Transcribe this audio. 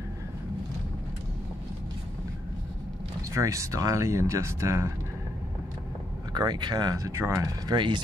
It's very stylish and just a great car to drive. Very easy.